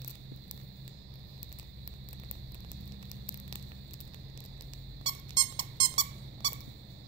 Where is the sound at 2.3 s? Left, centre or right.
Right.